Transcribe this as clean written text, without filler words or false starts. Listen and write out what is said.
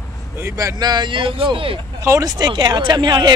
He about 9 years old. Hold the stick out. Tell me how heavy.